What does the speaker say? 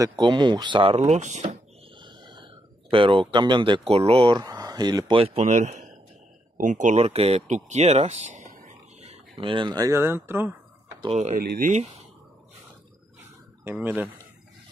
Cómo usarlos, pero cambian de color y le puedes poner un color que tú quieras. Miren ahí adentro, todo LED. Y miren.